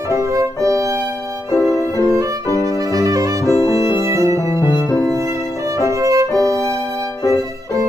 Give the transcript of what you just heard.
(no speech)